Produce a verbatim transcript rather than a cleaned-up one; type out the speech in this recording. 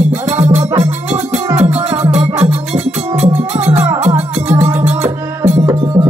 ମୋର କଥାକୁ ଶୁଣ, ମୋର କଥାକୁ ଶୁଣ, ଶୁଣ।